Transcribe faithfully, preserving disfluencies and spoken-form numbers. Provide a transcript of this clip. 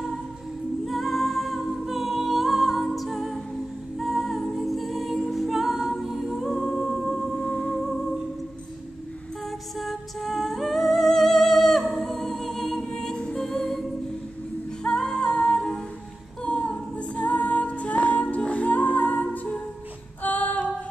Never wanted anything from you except everything you had and what was left after that too. Oh.